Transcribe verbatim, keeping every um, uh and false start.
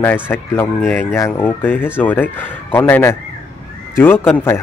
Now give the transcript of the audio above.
Này sạch lòng nhẹ nhàng ok hết rồi đấy. Con này này chưa cần phải.